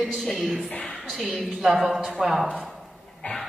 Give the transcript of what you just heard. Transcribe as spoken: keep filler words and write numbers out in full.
Achieved, achieved level twelve.